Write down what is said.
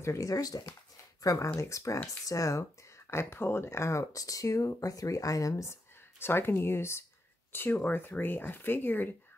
Thrifty Thursday from AliExpress. So I pulled out 2 or 3 items so I can use 2 or 3. I figured